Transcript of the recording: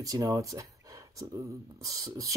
You know, it's